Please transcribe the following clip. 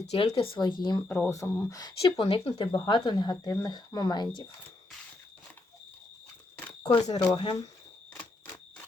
Тільки своїм розумом, щоб уникнути багато негативних моментів. Козероги.